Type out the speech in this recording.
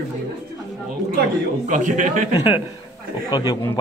옷가게요? 옷가게. 옷가게 공방.